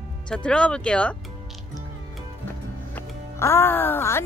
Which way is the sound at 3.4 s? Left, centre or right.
Centre.